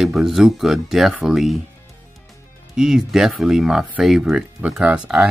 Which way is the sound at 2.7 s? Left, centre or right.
Centre.